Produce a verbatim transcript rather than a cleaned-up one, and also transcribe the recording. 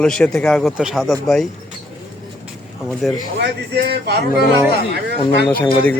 Malaysia থেকে আগত সাদাত ভাই, আমাদের অন্যান্য অন্যান্য সাংবাদিক।